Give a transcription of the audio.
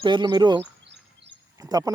పేర్లు మీరు తప్పని.